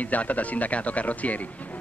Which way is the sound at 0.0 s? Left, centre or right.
Left.